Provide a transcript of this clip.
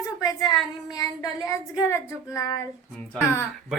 झोपायचं आणि मी आणि डॉली आज घरात झोपणार. चालेल.